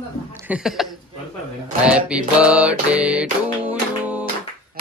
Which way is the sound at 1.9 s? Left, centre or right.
Centre.